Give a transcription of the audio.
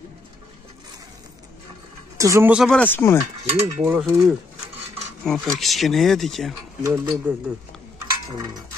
Tuzum bo'lsa berasiz buni. 100 bo'lsa 100. Opa, kichkina edi ekan. Dur, dur, dur, dur.